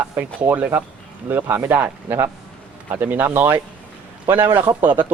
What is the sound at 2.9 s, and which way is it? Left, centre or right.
Speech, right.